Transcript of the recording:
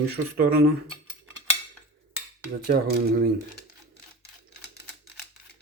Іншу сторону. Затягуємо гвинт.